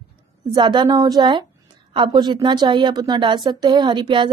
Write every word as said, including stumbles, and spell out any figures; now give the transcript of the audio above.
ज़्यादा ना हो जाए, आपको जितना चाहिए आप उतना डाल सकते हैं। हरी प्याज।